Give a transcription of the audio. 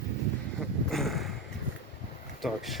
Так,